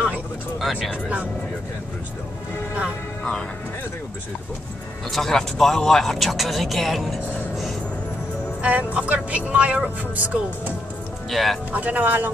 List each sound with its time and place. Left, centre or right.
0.6 s speech: centre
5.1 s speech: centre
8.6 s speech: right
10.1 s speech: right
11.2 s speech: centre
11.7 s speech: right